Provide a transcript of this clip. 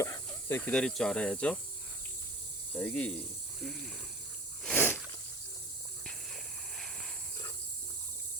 자, 기다릴 줄 알아야죠. 자, 여기.